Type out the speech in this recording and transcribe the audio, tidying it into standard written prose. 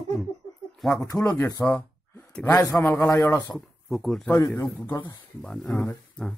उहाँको ठुलो गेट छ। राजेश हमालको लागि एउटा पुकुर।